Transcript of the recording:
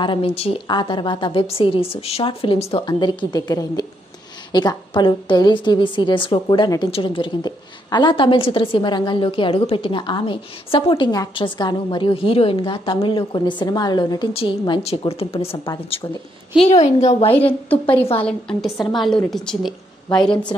ప్రారంభించి ఆ తర్వాత web series, short ఫిలిమ్స్తో అందరికీ దగ్గరైంది. ఇక పలు టెలి టీవీ సీరియల్స్లో కూడా నటించడం జరిగింది. అలా తమిళ చిత్రసీమ రంగంలోకి అడుగుపెట్టిన ఆమె సపోర్టింగ్ యాక్ట్రెస్ గాను మరియు హీరోయిన్గా తమిళ్లో కొన్ని సినిమాలలో నటించి మంచి గుర్తింపును సంపాదించుకుంది. హీరోయిన్గా వైరన్, తుప్పరివాలన్ అంటే సినిమాల్లో నటించింది. వైరన్.